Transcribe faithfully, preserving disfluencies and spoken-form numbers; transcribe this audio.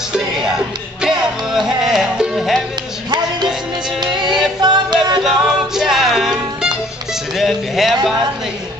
Stay I ever had. Happiness, Happiness and misery for a very long time. Said if you have I lay.